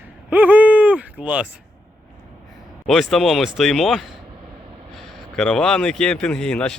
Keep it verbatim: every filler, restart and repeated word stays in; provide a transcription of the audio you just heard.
Уху, клас! Ось там ми стоїмо. Каравани, кемпінги і наші.